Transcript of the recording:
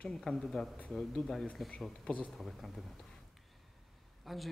Czym kandydat Duda jest lepszy od pozostałych kandydatów? Andrzej.